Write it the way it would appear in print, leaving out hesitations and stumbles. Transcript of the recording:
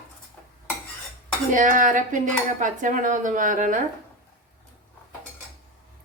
ഇനി ആ അരപ്പിന്റെയൊക്കെ പച്ചമണം ഒന്ന് മാറണം.